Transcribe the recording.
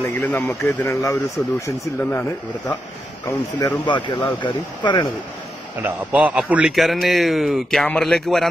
അല്ലെങ്കിൽ നമുക്ക് ഇതിനുള്ള ഒരു സൊല്യൂഷൻസ് ഇല്ലെന്നാണ് ഇവിടുത്തെ കൗൺസിലറും ബാക്കിയുള്ള ആൾക്കാരും പറയണത്. കണ്ടോ? അപ്പൊ ആ പുള്ളിക്കാരന് ക്യാമറയിലേക്ക് വരാൻ.